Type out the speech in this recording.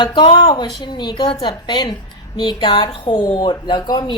แล้วก็เวอร์ชันนี้ก็จะเป็นมีการ์ดโค้ดแล้วก็มี